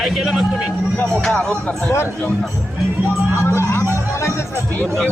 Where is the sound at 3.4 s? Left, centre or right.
Left.